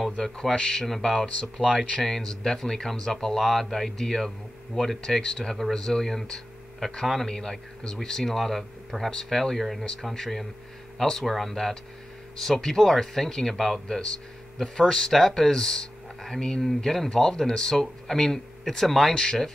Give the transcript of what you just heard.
The question about supply chains definitely comes up a lot. The idea of what it takes to have a resilient economy, like, because we've seen a lot of perhaps failure in this country and elsewhere on that. So people are thinking about this. The first step is, I mean, get involved in this. So, I mean, it's a mind shift.